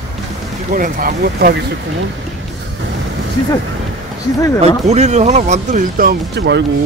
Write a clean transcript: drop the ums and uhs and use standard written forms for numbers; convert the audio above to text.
피곤해서 아무것도 하기 싫구먼. 씻어야 되나? 아니, 고리를 하나 만들어. 일단 묶지 말고.